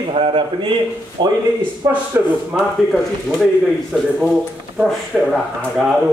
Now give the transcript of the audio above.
भएर पनि अहिले स्पष्ट रूपमा विकसित हुँदै गइसकेको प्रष्ट एउटा हाँगारो।